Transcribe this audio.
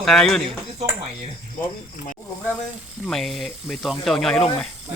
ทายอยู่นี่ ใบตองเจ้าย่อยลงไหม